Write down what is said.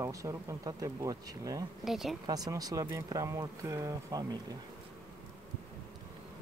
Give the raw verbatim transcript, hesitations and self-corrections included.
O să rupem toate bocile. De ce? Ca să nu slăbim prea mult familia.